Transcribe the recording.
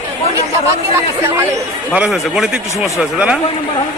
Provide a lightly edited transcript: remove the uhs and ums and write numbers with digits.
গণিতটা বাদ দিয়ে বাকিগুলো ভালো হয়েছে। ভালো হয়েছে, গণিতে একটু সমস্যা হয়েছে, তাই না?